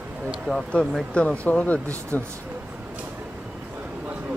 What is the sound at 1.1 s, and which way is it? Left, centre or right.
Speech, left.